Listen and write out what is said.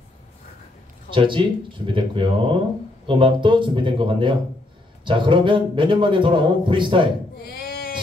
저지 준비됐고요. 음악도 준비된 것 같네요. 자, 그러면 몇 년 만에 돌아온 프리스타일.